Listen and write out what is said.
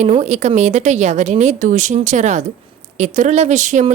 నేను ఇక మీదట ఎవరినీ దూషించరాదు. ఇతరుల విషయములో.